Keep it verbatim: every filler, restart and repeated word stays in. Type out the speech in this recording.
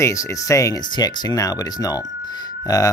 It's, it's saying it's TXing now, but it's not. Uh,